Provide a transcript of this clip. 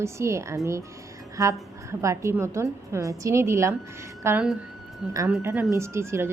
বসিয়ে আমি হাফ বাটি মতন চিনি দিলাম, কারণ আমটা না মিষ্টি ছিল।